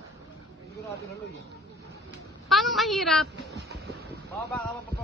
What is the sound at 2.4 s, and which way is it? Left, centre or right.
Speech, centre.